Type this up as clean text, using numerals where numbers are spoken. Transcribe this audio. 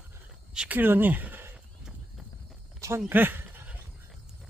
10km니 1100.